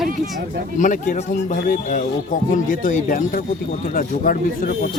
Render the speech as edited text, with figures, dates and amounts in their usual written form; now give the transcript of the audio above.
মানে কিরকম ভাবে ও কখন যেত, এই ব্যায়ামটার প্রতি কতটা, যোগার বিষয়ে কতটা?